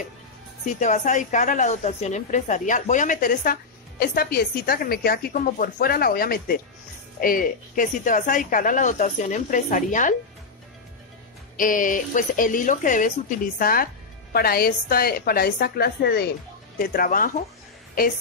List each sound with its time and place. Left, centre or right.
0.7 s a woman's voice: left
11.5 s a woman's voice: left